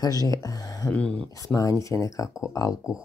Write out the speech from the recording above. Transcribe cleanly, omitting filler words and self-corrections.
Kaže, smanjite nekako alkohol.